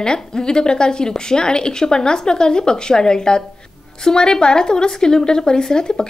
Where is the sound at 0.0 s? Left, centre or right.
Centre.